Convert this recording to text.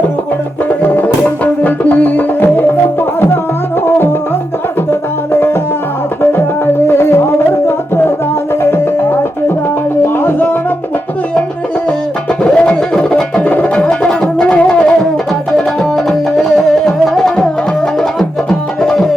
கொடுத்து மாசானோ காத்ததாலே, அவர் காத்ததாலே மாசாணம் முத்து என்று பேரு பெற்று. காத்ததாலே.